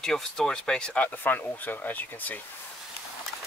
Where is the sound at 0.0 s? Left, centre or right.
Centre; by 2.3 s left.